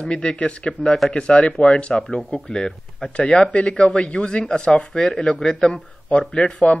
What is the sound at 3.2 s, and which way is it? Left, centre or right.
Speech, left.